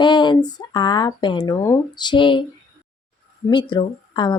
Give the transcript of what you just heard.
pens. આ પેનો છે. મિત્રો, આવા.